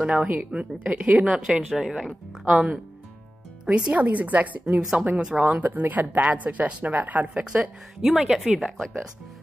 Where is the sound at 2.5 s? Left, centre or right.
Right.